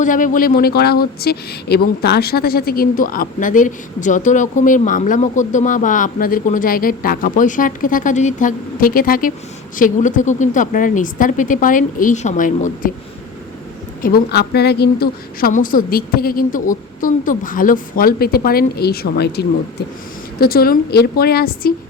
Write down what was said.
যাবে বলে মনে করা হচ্ছে। এবং তার সাথে সাথে কিন্তু আপনাদের যত রকমের মামলা মকদ্দমা বা আপনাদের কোনো জায়গায় টাকা পয়সা আটকে থাকা যদি থেকে থাকে, সেগুলো থেকেও কিন্তু আপনারা নিস্তার পেতে পারেন এই সময়ের মধ্যে। এবং আপনারা কিন্তু সমস্ত দিক থেকে কিন্তু অত্যন্ত ভালো ফল পেতে পারেন এই সময়টির মধ্যে। তো চলুন এরপরে আসছি।